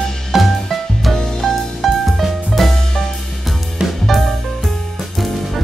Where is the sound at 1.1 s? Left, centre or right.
Left.